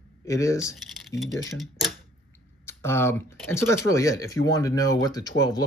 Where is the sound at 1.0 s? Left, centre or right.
Centre.